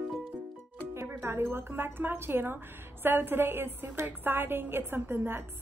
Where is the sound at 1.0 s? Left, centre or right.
Right.